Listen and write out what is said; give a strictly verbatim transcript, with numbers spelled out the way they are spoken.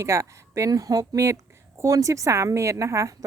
ก็เป็น หก เมตรคูณ สิบสาม เมตรนะคะ